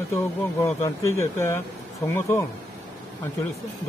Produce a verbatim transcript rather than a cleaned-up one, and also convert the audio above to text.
তো গণতান্ত্রিক একটা সংগঠন, আঞ্চলিক।